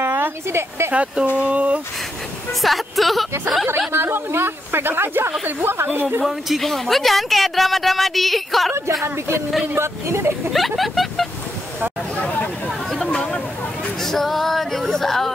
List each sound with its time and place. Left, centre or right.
0.0 s a sound: right
0.9 s speech: right
2.6 s speech: centre
3.9 s speech: right
5.4 s speech: right
6.2 s speech: centre
9.0 s speech: right
10.5 s speech: centre
12.2 s a sound: left
12.9 s a sound: centre
14.0 s female singing: centre